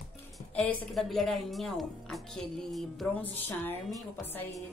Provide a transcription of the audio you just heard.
É esse aqui da Abelha Rainha, ó. Aquele Bronze Charme. Vou passar ele.